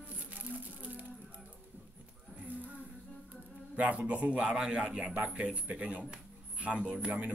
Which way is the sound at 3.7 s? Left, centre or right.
Right.